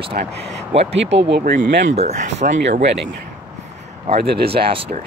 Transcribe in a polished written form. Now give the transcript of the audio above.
Time. What people will remember from your wedding are the disasters.